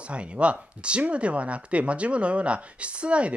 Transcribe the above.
際には、ジムではなくて、ジムのような室内で